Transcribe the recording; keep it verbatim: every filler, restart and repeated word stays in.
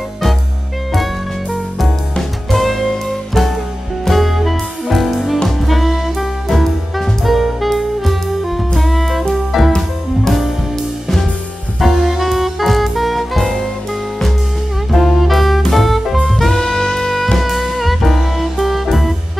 (no speech)